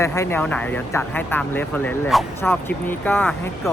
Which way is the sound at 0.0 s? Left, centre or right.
Centre.